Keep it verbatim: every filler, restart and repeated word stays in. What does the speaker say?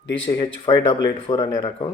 D C H five double eight four అనే రకం.